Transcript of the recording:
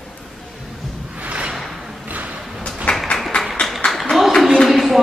Now the music for